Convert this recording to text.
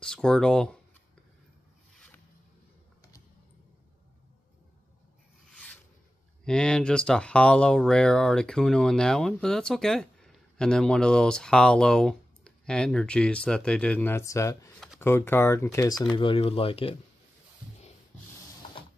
Squirtle. And just a holo rare Articuno in that one, but that's okay. And then one of those holo energies that they did in that set. Code card in case anybody would like it.